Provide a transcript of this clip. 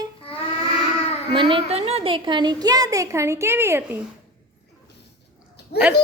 મને તો ન દેખાણી. ક્યાં દેખાણી? કેવી હતી?